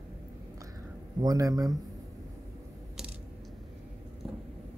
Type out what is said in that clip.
1 mm.